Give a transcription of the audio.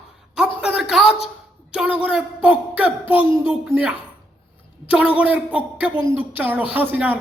আপনাদের কাজ জনগণের পক্ষে বন্দুক নেয়া, জনগণের পক্ষে বন্দুক চালানো। হাসিনার।